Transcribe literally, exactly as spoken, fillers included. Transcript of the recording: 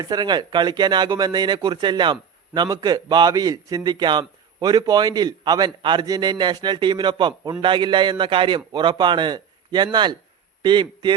മത്സരങ്ങൾ കളിക്കാനാകുമെന്നതിനെക്കുറിച്ചെല്ലാം നമുക്ക് ഭാവിയിൽ ചിന്തിക്കാം. ഒരു പോയിന്റിൽ അവൻ അർജന്റീൻ നാഷണൽ ടീമിനൊപ്പം ഉണ്ടാകില്ല എന്ന കാര്യം ഉറപ്പാണ്. എന്നാൽ ടീം.